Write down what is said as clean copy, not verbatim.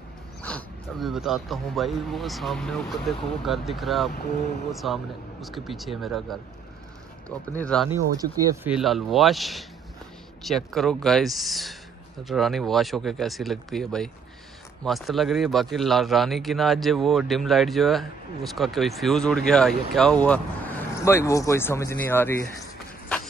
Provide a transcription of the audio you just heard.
अभी बताता हूँ भाई, वो सामने ऊपर देखो वो घर दिख रहा है आपको, वो सामने उसके पीछे है मेरा घर। तो अपनी रानी हो चुकी है फ़िलहाल वॉश। चेक करो गाइस, रानी वॉश होके कैसी लगती है भाई, मस्त लग रही है। बाकी रानी की ना आज वो डिम लाइट जो है उसका कोई फ्यूज़ उड़ गया या क्या हुआ भाई, वो कोई समझ नहीं आ रही है।